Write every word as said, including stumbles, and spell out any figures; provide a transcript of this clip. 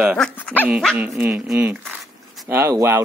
Ừ, ừ, ừ, ừ. Đó, wow.